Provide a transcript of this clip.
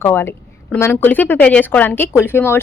ఇప్పుడు మనం కుల్ఫీ ప్రిపేర్ చేసుకోవడానికి కుల్ఫీ మౌల్డ్స్.